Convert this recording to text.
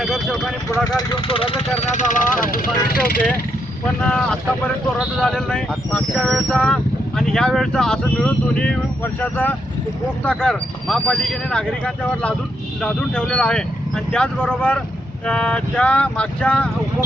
नगरसेवकांनी पुढाकार घेऊन तो रद्द करण्यात आला असं सांगितले होते, पण आत्तापर्यंत तो रद्द झालेला नाही. मागच्या वेळचा आणि ह्या वेळचा असं मिळून दोन्ही वर्षाचा उपभोक्ता कर महापालिकेने नागरिकांच्यावर लादून लादून ठेवलेला आहे. आणि त्याचबरोबर त्या मागच्या.